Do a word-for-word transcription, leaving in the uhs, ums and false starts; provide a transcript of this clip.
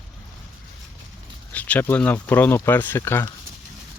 Щеплена в крону персика.